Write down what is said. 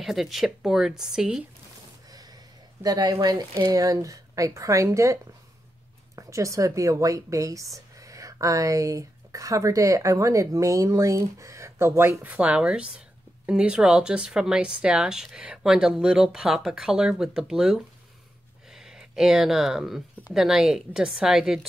I had a chipboard C that I went and I primed it just so it'd be a white base. I covered it. I wanted mainly the white flowers, and these were all just from my stash. I wanted a little pop of color with the blue. And then I decided